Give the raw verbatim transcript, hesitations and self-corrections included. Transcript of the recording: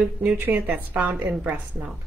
nutrient that's found in breast milk.